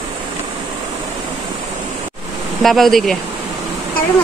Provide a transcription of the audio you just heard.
ବାବାକୁ ଦେଇକିରି।